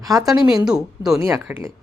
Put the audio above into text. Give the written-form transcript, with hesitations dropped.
हात आणि मेंदू दोन्ही आखडले.